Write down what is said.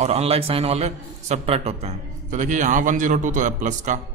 और unlike sign वाले subtract होते हैं। तो देखिए यहाँ 102 तो है प्लस का।